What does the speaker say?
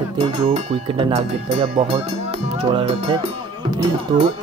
सकते हैं जो कुईकंडा नाग देवता का बहुत चौड़ा रथ है। तो।